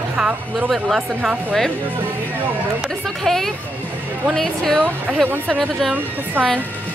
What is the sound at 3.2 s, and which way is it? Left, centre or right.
Speech, centre.